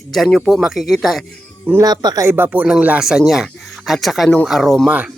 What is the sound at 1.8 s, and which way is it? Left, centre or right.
Speech, right.